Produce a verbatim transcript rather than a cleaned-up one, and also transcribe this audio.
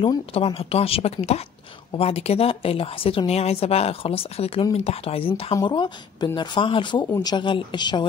لون طبعا حطوها على الشبك من تحت، وبعد كده لو حسيتوا ان هي عايزه بقى خلاص اخدت لون من تحت وعايزين تحمروها، بنرفعها لفوق ونشغل الشوايه.